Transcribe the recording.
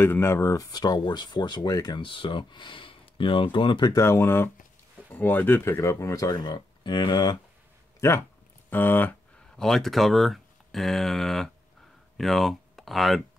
Than never of Star Wars Force Awakens. So, you know, going to pick that one up. Well, I did pick it up. What am I talking about? And, yeah, I like the cover, and, you know, I